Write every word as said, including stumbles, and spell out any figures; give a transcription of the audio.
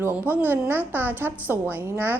หลวงพ่อเงินหน้าตาชัดสวยนะ